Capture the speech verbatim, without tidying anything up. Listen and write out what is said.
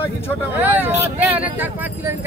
छोटा वाला? चार पाँच किलो।